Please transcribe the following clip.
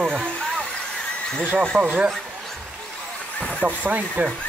Richard Forget, top 5.